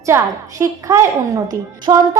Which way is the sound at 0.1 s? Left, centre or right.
Right.